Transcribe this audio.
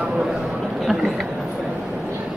Okay.